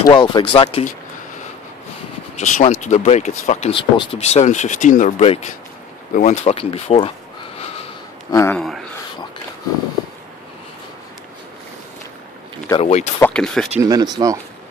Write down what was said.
12 exactly. Just went to the break. It's fucking supposed to be 7:15 their break. They went fucking before. Anyway, fuck. Gotta wait fucking 15 minutes now.